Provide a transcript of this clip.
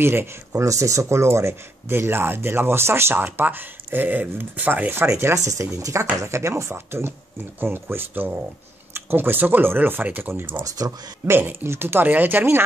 Con lo stesso colore della vostra sciarpa, farete la stessa identica cosa che abbiamo fatto con questo colore, lo farete con il vostro. Bene, il tutorial è terminato.